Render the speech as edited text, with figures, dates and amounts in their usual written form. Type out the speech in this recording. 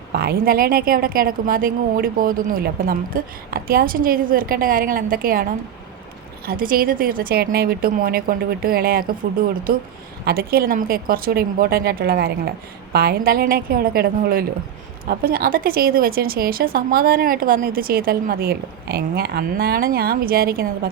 പായും തലയണയൊക്കെ അവിടെ കിടക്കും, അതെങ്ങും ഓടി പോകത്തൊന്നുമില്ല. അപ്പോൾ നമുക്ക് അത്യാവശ്യം ചെയ്ത് തീർക്കേണ്ട കാര്യങ്ങൾ എന്തൊക്കെയാണോ അത് ചെയ്ത് തീർത്ത്, ചേട്ടനെ വിട്ടു, മോനെ കൊണ്ട് വിട്ടു, ഇളയാൾക്ക് ഫുഡ് കൊടുത്തു, അതൊക്കെയല്ലേ നമുക്ക് കുറച്ചുകൂടി ഇമ്പോർട്ടന്റ് ആയിട്ടുള്ള കാര്യങ്ങൾ. പായും തലയണയൊക്കെ അവിടെ കിടന്നോളുമല്ലോ. അപ്പോൾ അതൊക്കെ ചെയ്ത് വെച്ചതിന് ശേഷം സമാധാനമായിട്ട് വന്ന് ഇത് ചെയ്താൽ മതിയല്ലോ അന്നാണ് ഞാൻ വിചാരിക്കുന്നത്.